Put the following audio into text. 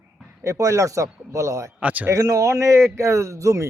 এই পয়লার চক বলা হয়। আচ্ছা। এখানে অনেক জমি।